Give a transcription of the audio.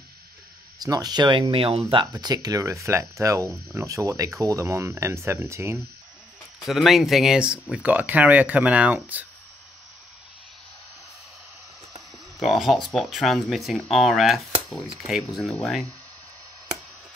It's not showing me on that particular reflector, or I'm not sure what they call them on M17. So the main thing is we've got a carrier coming out, got a hotspot transmitting RF, all these cables in the way.